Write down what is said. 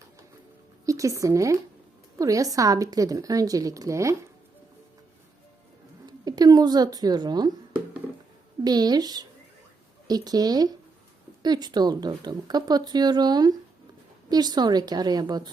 İkisini buraya sabitledim. Öncelikle ipimi uzatıyorum. 1, 2, 3 doldurdum. Kapatıyorum. Bir sonraki araya batıyorum.